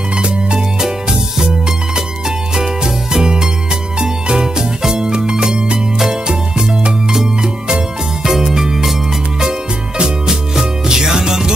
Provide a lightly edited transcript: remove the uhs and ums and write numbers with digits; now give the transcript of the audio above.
Ya no ando.